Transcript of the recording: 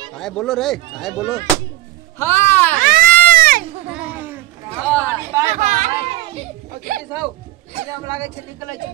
हाय बोलो रे, हाय बोलो। Hi bye bye. ओके सब हम लागै छै निकलै छै।